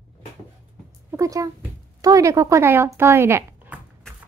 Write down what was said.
福ちゃん、トイレここだよ、トイレ。